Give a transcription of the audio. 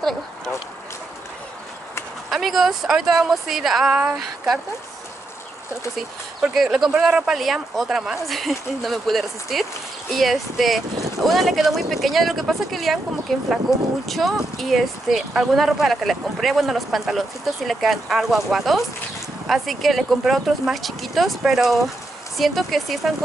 Traigo. Amigos, ahorita vamos a ir a Carter's. Creo que sí, porque le compré la ropa a Liam, otra más, no me pude resistir. Y una le quedó muy pequeña. Lo que pasa es que Liam como que enflacó mucho. Y alguna ropa de la que le compré, bueno, los pantaloncitos sí le quedan algo aguados. Así que le compré otros más chiquitos, pero siento que sí están